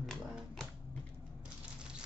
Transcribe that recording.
Left.